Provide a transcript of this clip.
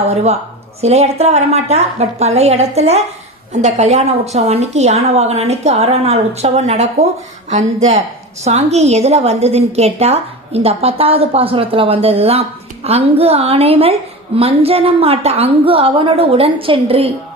வருவா. சில இடத்துல வரமாட்டா, பட் பல இடத்துல அந்த கல்யாண உற்சவம் அன்னைக்கு, யானை வாகனம் அன்னைக்கு 6ஆம் நாள் உற்சவம் நடக்கும். அந்த சாங்கியம் எதில் வந்ததுன்னு கேட்டால் இந்த 10வது பாசுரத்தில் வந்தது தான். அங்கு ஆனைமல் மஞ்சனம் மாட்ட அங்கு அவனோடு உடன் சென்று.